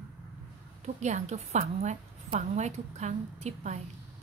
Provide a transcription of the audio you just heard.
ทุกอย่างจะฝังไว้ ฝังไว้ทุกครั้งที่ไป